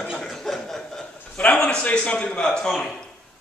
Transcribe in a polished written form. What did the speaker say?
But I want to say something about Tony.